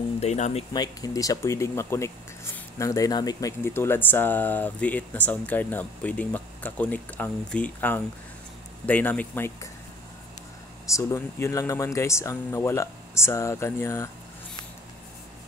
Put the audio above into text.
Dynamic mic, hindi siya pwedeng makunik ng dynamic mic, hindi tulad sa V8 na sound card na pwedeng makakunik ang dynamic mic. So yun lang naman guys ang nawala sa kanya.